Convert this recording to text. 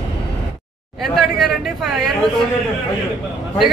ఎంత అడిగారండి?